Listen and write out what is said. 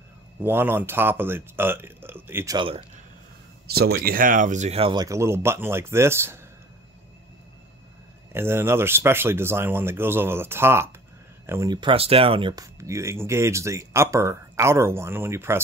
one on top of each other. So what you have is you have like a little button like this, and then another specially designed one that goes over the top. And when you press down, you engage the upper outer one. When you press